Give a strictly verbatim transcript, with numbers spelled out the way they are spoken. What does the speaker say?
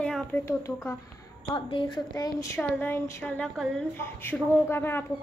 यहाँ पे तोतों का, आप देख सकते हैं। इंशाल्लाह इंशाल्लाह कल शुरू होगा। मैं आपको।